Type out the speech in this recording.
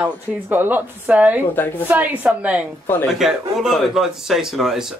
He's got a lot to say. Come on, Dan, give us Say something. Funny. Okay, all I would like to say tonight is